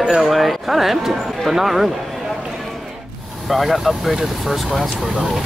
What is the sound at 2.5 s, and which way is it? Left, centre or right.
Music, centre.